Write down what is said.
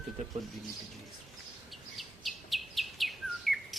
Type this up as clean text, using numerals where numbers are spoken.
Те подвійний підвіс.